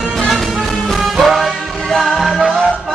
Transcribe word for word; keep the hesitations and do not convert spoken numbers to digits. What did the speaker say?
Olvídalo.